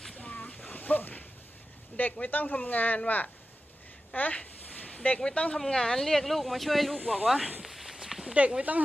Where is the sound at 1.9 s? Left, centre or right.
Left.